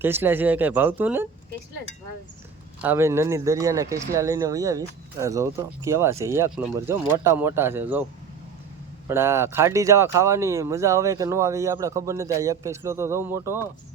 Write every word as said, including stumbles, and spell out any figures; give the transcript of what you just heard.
કેસલા સિવાય કઈ ભાવતું ને? કેટલા જ ભાવે. આ ભાઈ નની દરિયાના કેસલા લઈને વહી આવીશ. આ જોઉં તો કેવા છે, એક નંબર જો, મોટા મોટા છે જો. પણ આ ખાડી જવા ખાવાની મજા આવે કે ન આવે એ આપણે ખબર નથી. આ એક કેસલો તો જોઉં મોટો.